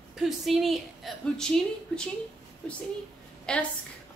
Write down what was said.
Puccini-esque.